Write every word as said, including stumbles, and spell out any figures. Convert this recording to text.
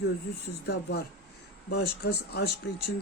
Gözü sizde var. Başkası aşk için.